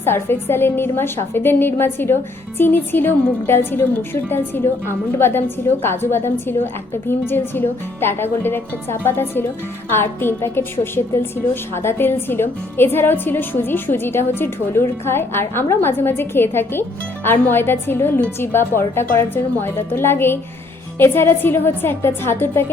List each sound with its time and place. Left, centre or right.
0.0 s a woman's voice: left